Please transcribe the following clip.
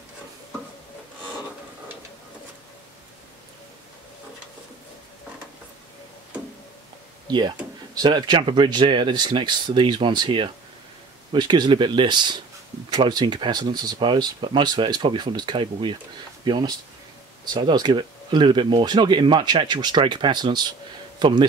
Yeah, so that jumper bridge there, that disconnects to these ones here, which gives a little bit less floating capacitance, I suppose, but most of that is probably from this cable here, to be honest. So it does give it a little bit more. So you're not getting much actual stray capacitance from this.